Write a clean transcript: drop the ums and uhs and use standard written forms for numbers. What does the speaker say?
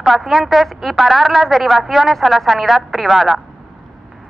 Pacientes y parar las derivaciones a la sanidad privada.